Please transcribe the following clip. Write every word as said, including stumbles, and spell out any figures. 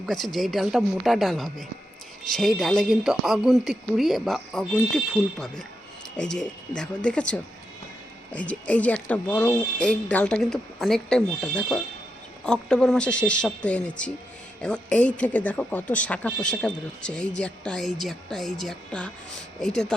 গাছে যেই ডালটা মোটা ডাল হবে সেই ডালে কিন্তু অগুন্তি কুড়ি বা অগুন্তি ফুল পাবে। এই যে দেখো, দেখেছো? এই যে এই যে একটা বড়, এই ডালটা কিন্তু অনেকটাই মোটা। দেখো, অক্টোবর মাসের শেষ সপ্তাহে এনেছি এবং এই থেকে দেখো কত শাখা পোশাখা বেরোচ্ছে। এই যে একটা, এই যে একটা, এই যে একটা, এইটা তো।